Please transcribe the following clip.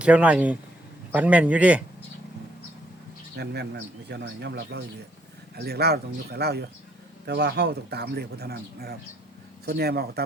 เขียวน้อยนี่ฝันแม่นอยู่ดิ แม่นแม่นแม่นไม่เขียวหน่อยยอมรับเล่าอยู่เลยเรียกเล่าต้องยกให้เล่าอยู่ แต่ว่าเฮาต้องตามเรียกเพิ่นเท่านั้นนะครับ ส่วนใหญ่มาตาม